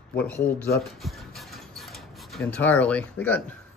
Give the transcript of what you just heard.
What holds up entirely. They got